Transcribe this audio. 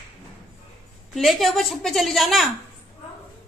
लेके ऊपर छत पे चली जाना।